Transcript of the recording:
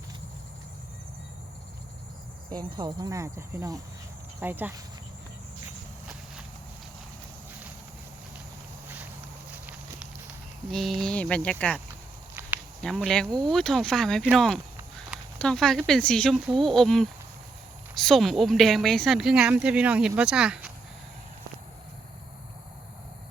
แปลงเขาข้างหน้าจ้ะพี่น้อง ไปจ้ะ นี่บรรยากาศ ยามมื้อแลงอู้ท้องฟ้าไหมพี่น้อง ท้องฟ้าก็เป็นสีชมพูอม ส้มอมแดงไปสั้นคืองามแท้พี่น้องเห็นป่ะจ้า